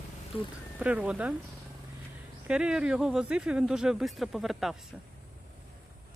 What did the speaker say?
Тут природа. Carrier його возив, і він дуже швидко повертався.